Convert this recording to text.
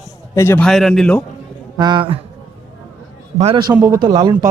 এই যে ভাইরা নিল, ভাইরা সম্ভবত লালন পালন।